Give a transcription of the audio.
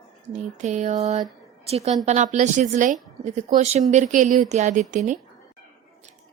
आणि इथे चिकन पण आपलं शिजलंय. इथे कोशिंबीर केली होती आदित्यने.